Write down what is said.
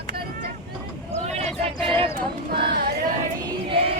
ચક્કર ગોળ ચક્કર ભમરડી રે.